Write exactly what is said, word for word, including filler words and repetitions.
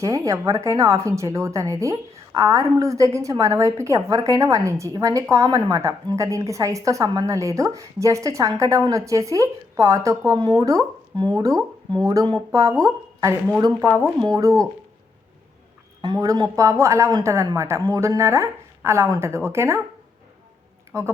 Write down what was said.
ఎవరికైనా half inch లోతు అనేది. ఆర్మ్ లూజ్ దగ్గర నుంచి మన వైపుకి ఎవరికైనా వన్ ఇంచ్. ఇవన్నీ కామన్ అనమాట. ఇంకా దీనికి సైజ్తో సంబంధం లేదు. జస్ట్ చంక డౌన్ వచ్చేసి పాతొక్కువ మూడు, మూడు, మూడు ముప్పావు, అదే మూడు ముప్పావు, మూడు, మూడు ముప్పావు అలా ఉంటుంది అనమాట. మూడున్నర అలా ఉంటుంది. ఓకేనా? ఒక.